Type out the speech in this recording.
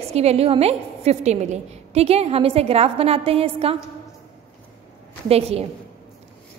की वैल्यू हमें 50 मिली। ठीक है, हम इसे ग्राफ बनाते हैं इसका। देखिए।